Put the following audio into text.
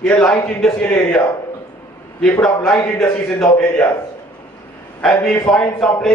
A light industrial area. We put up light industries in those areas. And we find some places.